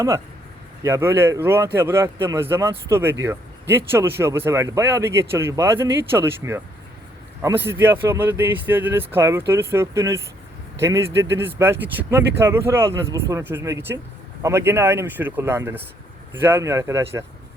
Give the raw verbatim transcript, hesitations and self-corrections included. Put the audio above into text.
Ama ya böyle rölantaya bıraktığımız zaman stop ediyor. Geç çalışıyor bu sefer de. Bayağı bir geç çalışıyor. Bazen de hiç çalışmıyor. Ama siz diyaframları değiştirdiniz, karbüratörü söktünüz, temizlediniz. Belki çıkma bir karbüratör aldınız bu sorunu çözmek için. Ama gene aynı müşteri kullandınız. Düzelmiyor arkadaşlar.